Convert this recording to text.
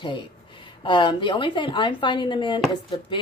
Tape. The only thing I'm finding them in is the